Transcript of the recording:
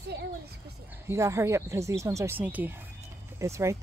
You gotta hurry up because these ones are sneaky. It's right